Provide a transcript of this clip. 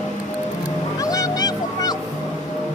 Ayan na si Koy.